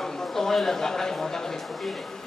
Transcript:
তখন জাকানি মনটা খালি ক্ষতি নেই।